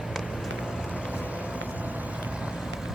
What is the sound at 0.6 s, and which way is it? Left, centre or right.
Vehicle, centre.